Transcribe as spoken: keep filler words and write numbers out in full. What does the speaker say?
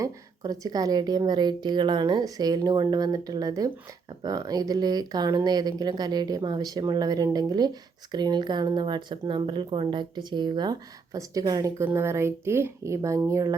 കുറച്ച് കലേഡിയം വെറൈറ്റികളാണ് സെയിലിന് കൊണ്ടുവന്നിട്ടുള്ളത്. അപ്പോൾ ഇതിൽ കാണുന്ന ഏതെങ്കിലും കലേഡിയം ആവശ്യമുള്ളവരുണ്ടെങ്കിൽ സ്ക്രീനിൽ കാണുന്ന വാട്സപ്പ് നമ്പറിൽ കോൺടാക്റ്റ് ചെയ്യുക. ഫസ്റ്റ് കാണിക്കുന്ന വെറൈറ്റി ഈ ഭംഗിയുള്ള.